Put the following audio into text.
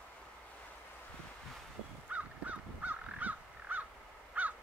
(no speech)